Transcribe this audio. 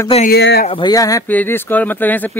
सकते हैं ये भैया हैं पीएचडी स्कॉलर, मतलब यहीं से।